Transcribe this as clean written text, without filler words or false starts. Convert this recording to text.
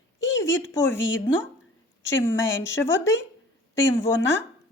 І, відповідно, чим менше води, тим вона